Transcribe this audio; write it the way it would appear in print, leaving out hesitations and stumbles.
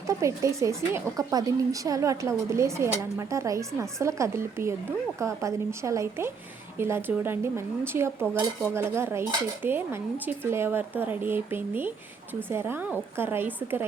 పెట్టేసేసి ఒక 10 నిమిషాలు అట్లా వదిలేసేయాలన్నమాట. రైస్ని అస్సలు కదిలిపియొద్దు. ఒక 10 నిమిషాలు అయితే ఇలా చూడండి, మంచిగా పొగలు పొగలుగా రైస్ అయితే మంచి ఫ్లేవర్తో రెడీ అయిపోయింది. చూసారా, ఒక్క రైస్కి.